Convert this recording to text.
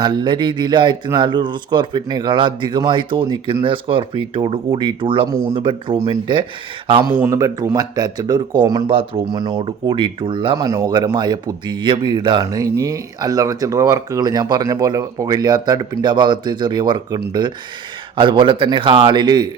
നല്ല രീതിയിൽ 1400 സ്ക്വയർ ഫീറ്റിനേക്കാൾ അധികമായി തോന്നിക്കുന്ന സ്ക്വയർ ഫീറ്റോട് കൂടിയിട്ടുള്ള 3 ബെഡ്റൂമിന്റെ ആ 3 ബെഡ്റൂം അറ്റാച്ച്ഡ് ഒരു കോമൺ ബാത്റൂമിനോട് കൂടിയിട്ടുള്ള മനോഹരമായ പുതിയ വീടാണ്. ഇനി അല്ലറ ചില്ലറ വർക്കുകൾ ഞാൻ പറഞ്ഞ പോലെ പുകയില്ലാത്ത അടുപ്പിന്റെ ആ ഭാഗത്ത് ചെറിയ വർക്കുണ്ട്. അതുപോലെ തന്നെ ഹാളിൽ